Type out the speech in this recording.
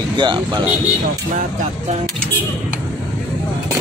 Tiga apalagi. Coklat, kacang.